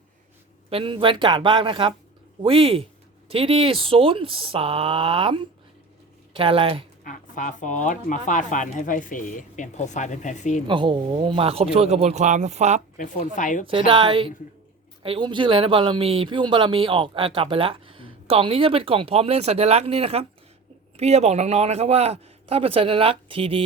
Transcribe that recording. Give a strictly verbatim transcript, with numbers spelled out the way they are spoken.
เป็นแวนการ์ดบ้างนะครับ V T D ศูนย์ สาม แค่อะไร อ่ะฟาฟอสมาฟาดฟันให้ไฟเสเปลี่ยนโปรไฟล์เป็นแพนฟิน โอ้โห มาครบถ้วนกระบวนความนะฟับ เป็นโฟนไฟหรือเปล่า เสียดาย ไอ้อุ้มชื่ออะไรนะบารมี พี่อุ้มบารมีออกอะกลับไปแล้ว กล่องนี้จะเป็นกล่องพร้อมเล่นสัญลักษณ์นี่นะครับ พี่จะบอกน้องๆนะครับว่าถ้าเป็นสัญลักษณ์ ที ดี